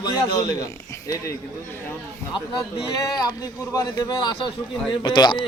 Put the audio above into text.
আপনার দিয়ে আপনি কুরবানি দেবেন, আশা সুখী নেবেন। তো।